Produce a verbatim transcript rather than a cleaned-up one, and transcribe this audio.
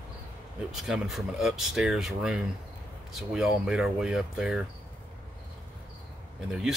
It was coming from an upstairs room, so we all made our way up there. And there used